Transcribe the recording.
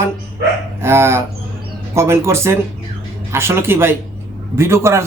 Comment করছেন। আসলে কি ভাই, ভিডিও করার।